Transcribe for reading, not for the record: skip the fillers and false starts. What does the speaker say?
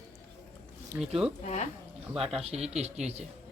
মিঠু, হ্যাঁ। বাটা সেই টেস্টি হয়েছে।